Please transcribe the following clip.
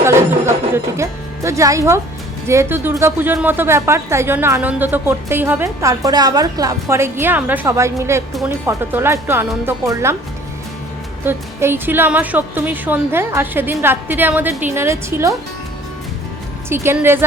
চলে দুর্গাপুজোটিকে। তো যাই হোক, যেহেতু দুর্গাপুজোর মতো ব্যাপার, তাই জন্য আনন্দ তো করতেই হবে। তারপরে আবার ক্লাব ঘরে গিয়ে আমরা সবাই মিলে একটুখানি ফটো তোলা, একটু আনন্দ করলাম। তো এই ছিল আমার সপ্তমীর সন্ধে। আর সেদিন রাত্রিরে আমাদের ডিনারে ছিল চিকেন রেজা।